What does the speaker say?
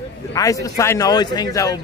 Ice Poseidon always hangs out with